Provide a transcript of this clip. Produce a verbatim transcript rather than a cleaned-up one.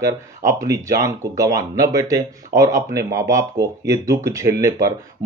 अपनी जान को गंवा न बैठे और अपने माँ बाप को ये दुख झेलने पर।